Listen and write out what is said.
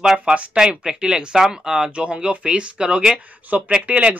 बार first time practical exam जो होंगे वो फेस करोगे। So practical.